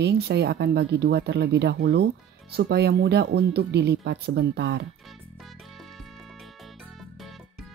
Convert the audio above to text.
Saya akan bagi dua terlebih dahulu supaya mudah untuk dilipat sebentar.